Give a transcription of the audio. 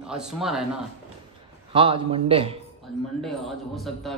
आज सोमवार है ना? हाँ, आज मंडे है। आज मंडे, आज हो सकता है।